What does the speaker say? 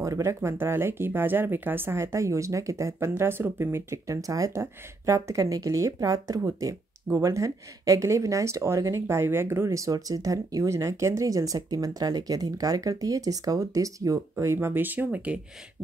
उर्वरक मंत्रालय की बाजार विकास सहायता योजना के तहत 1500 रुपये मीट्रिक टन सहायता प्राप्त करने के लिए पात्र होते हैं। Gobardhan galvanised organic bio agro resources Dhan Yojana केंद्रीय जल शक्ति मंत्रालय के अधीन कार्य करती है, जिसका उद्देश्य मवेशियों के।